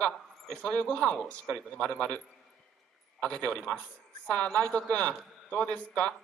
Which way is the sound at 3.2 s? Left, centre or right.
Left.